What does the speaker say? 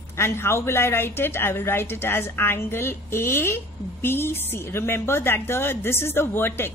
And how will I write it? I will write it as angle ABC. Remember that this is the vertex.